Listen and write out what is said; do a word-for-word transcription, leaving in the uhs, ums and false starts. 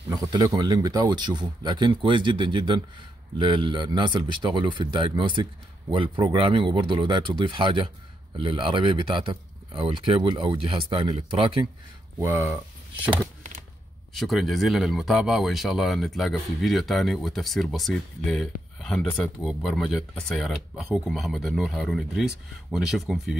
نحط لكم ال link بتاعه وتشوفوا، لكن كويس جدا جدا للناس اللي بيشتغلوا في ال diagnostic وال programming، وبرضه لو داير تضيف حاجة للعربية بتاعتك أو الكيبل أو جهاز ثاني لل tracking. وشكرا شكرا جزيلا للمتابعة، وان شاء الله نتلاقى في فيديو تاني وتفسير بسيط لهندسه وبرمجه السيارات. أخوكم محمد النور هارون إدريس، ونشوفكم في.